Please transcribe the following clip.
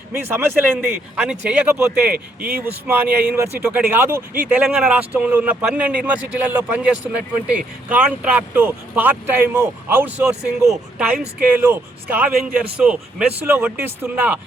మీ సమస్యలేంది అని చేయకపోతే ఈ ఉస్మానియా యూనివర్సిటీ ఒకటి కాదు, ఈ తెలంగాణ రాష్ట్రంలో ఉన్న 12 యూనివర్సిటీలలో పనిచేస్తున్నటువంటి contract, part time, outsourcing, time scale, scavengers, మెస్సులో వడ్డిస్తున్న